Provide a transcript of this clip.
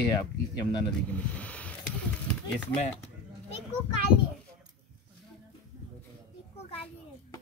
है आपकी यमुना नदी की मिट्टी। इसमें।